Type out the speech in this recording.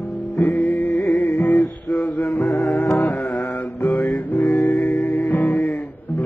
Ίσως να το ιδεί.